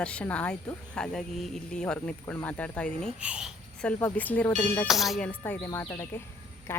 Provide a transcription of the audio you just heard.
ದರ್ಶನ ಆಯಿತು, ಹಾಗಾಗಿ ಇಲ್ಲಿ ಹೊರಗೆ ನಿಂತ್ಕೊಂಡು ಮಾತಾಡ್ತಾ ಇದ್ದೀನಿ. ಸ್ವಲ್ಪ ಬಿಸಿಲಿರೋದ್ರಿಂದ ಚೆನ್ನಾಗಿ ಅನಿಸ್ತಾ ಇದೆ ಮಾತಾಡೋಕ್ಕೆ.